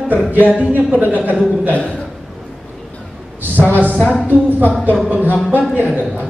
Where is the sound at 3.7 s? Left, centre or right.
Right.